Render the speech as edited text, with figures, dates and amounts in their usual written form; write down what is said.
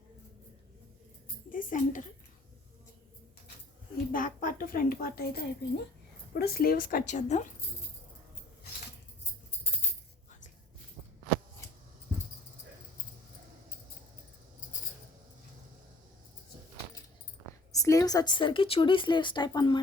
ఇది సెంటర్. ఈ back part front part అయితే అయిపోయింది. ఇప్పుడు స్లీవ్స్ కట్ చేద్దాం. స్లీవ్స్ వచ్చేసరికి చుడీ స్లీవ్స్ టైప్ అనమాట.